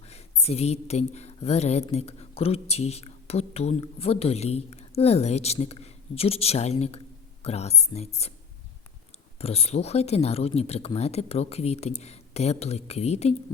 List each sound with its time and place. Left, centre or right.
0.1 s speech: left
9.4 s speech: left